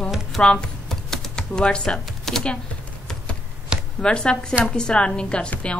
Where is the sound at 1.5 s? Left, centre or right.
Centre.